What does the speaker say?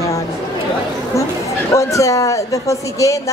Und bevor Sie gehen,